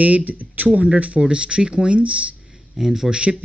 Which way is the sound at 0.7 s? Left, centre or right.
Right.